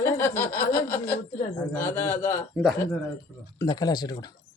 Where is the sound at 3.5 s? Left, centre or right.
Centre.